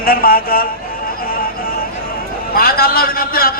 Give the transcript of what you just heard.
महाकाल. महाकालला विनंती.